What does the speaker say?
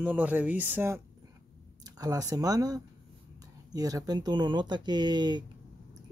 Uno lo revisa a la semana y de repente uno nota que